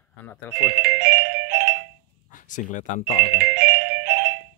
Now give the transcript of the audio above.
Anak telepon. Singletan tok aku.